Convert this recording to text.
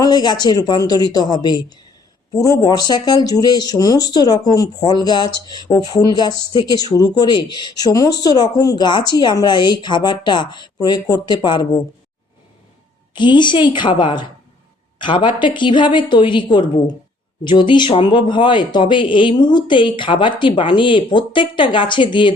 গাছে রূপান্তরিত হবে। পুরো বর্ষাকাল জুড়ে সমস্ত রকম ফল গাছ ও ফুল গাছ থেকে শুরু করে সমস্ত রকম গাছই আমরা এই খাবারটা প্রয়োগ করতে পারবো। কী সেই খাবার? খাবারটা কিভাবে তৈরি করব। যদি সম্ভব হয় তবে এই মুহূর্তে এই খাবারটি বানিয়ে প্রত্যেকটা গাছে দিয়ে।